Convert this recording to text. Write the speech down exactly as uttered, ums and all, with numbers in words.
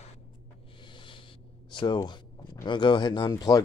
So I'll go ahead and unplug.